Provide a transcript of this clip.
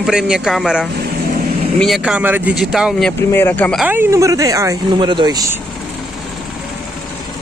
Comprei minha câmera. Minha câmera digital, minha primeira câmera. Ai, número 10. Ai, número 2.